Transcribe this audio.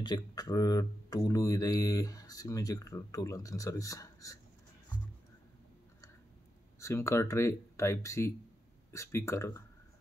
Ejector tool ಇದೆ, sim ejector tool ಅಂತೀನಿ, sorry. SIM card tray, Type C, speaker.